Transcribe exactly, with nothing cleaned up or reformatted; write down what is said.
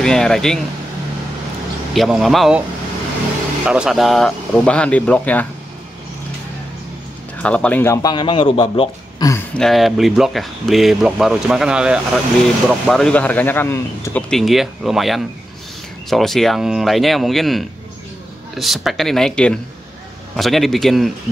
Racing ya mau nggak mau harus ada perubahan di bloknya. Kalau paling gampang emang ngerubah blok, eh, beli blok ya, beli blok baru. Cuman kan beli blok baru juga harganya kan cukup tinggi ya, lumayan. Solusi yang lainnya yang mungkin speknya dinaikin, maksudnya dibikin.